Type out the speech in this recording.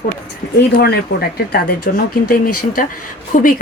করতে চান এই ধরনের প্রোডাক্টের, তাদের জন্য কিন্তু এই মেশিনটা খুবই।